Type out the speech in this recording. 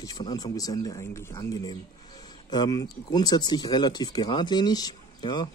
Von Anfang bis Ende eigentlich angenehm. Grundsätzlich relativ geradlinig, ja.